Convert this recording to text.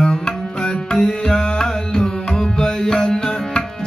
संपत्तिया लोभ याना।